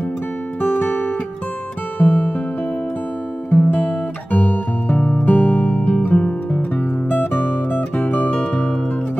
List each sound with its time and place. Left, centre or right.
0.7 s music: left
3.4 s guitar: left
6.0 s music: left